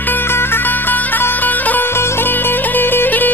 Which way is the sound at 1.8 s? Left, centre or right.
Left.